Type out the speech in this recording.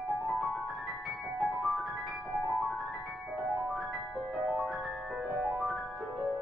(no speech)